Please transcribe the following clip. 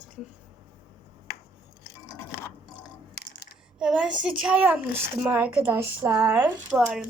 Ve ben size çay yapmıştım arkadaşlar. Bu arada.